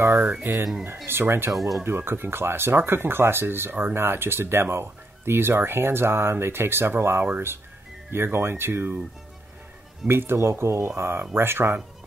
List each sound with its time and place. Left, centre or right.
0.2 s speech: right
1.0 s speech: right
1.5 s speech: centre
1.9 s speech: right
10.0 s speech: right